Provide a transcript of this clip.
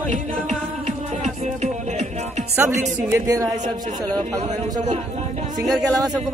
सब लिख सिंगर दे रहा है, सबसे चला फागुन सबको सिंगर के अलावा सबको।